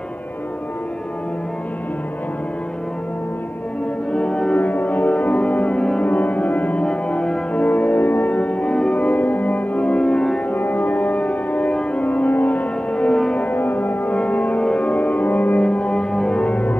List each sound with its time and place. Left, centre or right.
4.1 s music: centre
4.6 s music: left
6.8 s music: centre
7.6 s music: left
10.5 s music: left
12.9 s music: centre
13.5 s music: left
15.6 s music: left